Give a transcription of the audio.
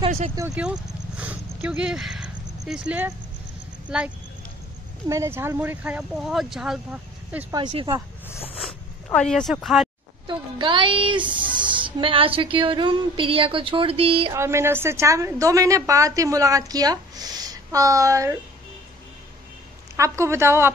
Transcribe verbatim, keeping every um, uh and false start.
कर सकते हो क्यों, क्योंकि इसलिए लाइक मैंने झाल मुड़ी खाया, बहुत झाल था, स्पाइसी था और ये सब खा। तो गाइस मैं आ चुकी हूँ रूम, प्रिया को छोड़ दी और मैंने उससे चार दो महीने बाद ही मुलाकात किया। और आपको बताओ आप।